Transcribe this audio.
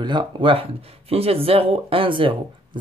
لها واحد. فين جات 0 1 0؟